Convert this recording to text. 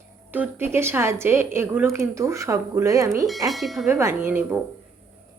টুথপিকের সাহায্যে এগুলো কিন্তু সবগুলোই আমি একইভাবে বানিয়ে নেব।